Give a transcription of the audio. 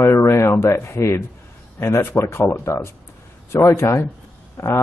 Around that head, and that's what a collet does. So okay.